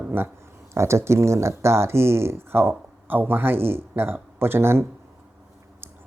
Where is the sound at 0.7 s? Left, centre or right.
Right.